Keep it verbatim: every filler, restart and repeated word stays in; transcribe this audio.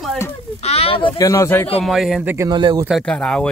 Ah, yo no sé cómo hay gente que no le gusta el carao.